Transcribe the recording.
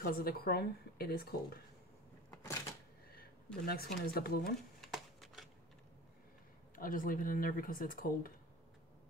Because of the chrome, it is cold. The next one is the blue one. I'll just leave it in there because it's cold.